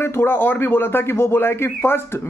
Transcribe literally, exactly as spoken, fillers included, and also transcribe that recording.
थोड़ा और भी बोला था कि वो बोला है कि फर्स्ट।